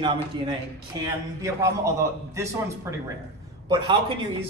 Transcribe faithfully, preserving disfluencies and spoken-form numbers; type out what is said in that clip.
Genomic D N A can be a problem, although this one's pretty rare. But how can you easily